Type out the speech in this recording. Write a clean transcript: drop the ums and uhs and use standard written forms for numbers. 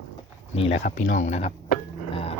นี่แหละครับพี่น้องนะครับ